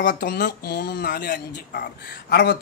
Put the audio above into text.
61 3 4 5 6 60.